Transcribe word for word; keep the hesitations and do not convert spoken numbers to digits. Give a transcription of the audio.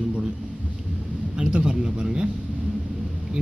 போடணும். அடுத்த ஃபார்முலா பாருங்கள்.